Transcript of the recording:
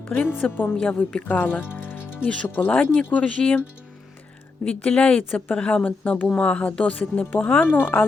Принципом я випікала і шоколадні коржі. Відділяється пергаментна бумага досить непогано, але